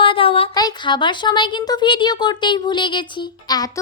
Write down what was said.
দাওয়া, তাই খাবার সময় কিন্তু ভিডিও করতেই ভুলে গেছি। এত।